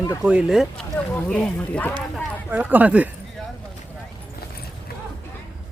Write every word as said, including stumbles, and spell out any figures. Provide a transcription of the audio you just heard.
இந்த கோயில் உருவம் மாதிரி அது பழக்கம் அது.